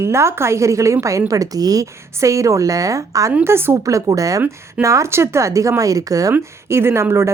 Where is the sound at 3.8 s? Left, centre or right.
Right.